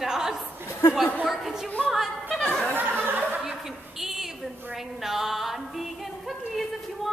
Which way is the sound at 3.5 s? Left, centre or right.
Centre.